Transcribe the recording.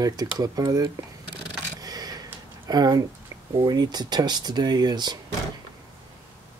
Connect the clip at it. And what we need to test today is